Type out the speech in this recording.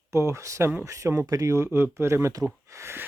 по всьому периметру.